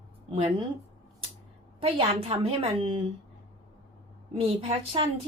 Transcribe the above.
เหมือน พยายามทำให้มัน มี passion.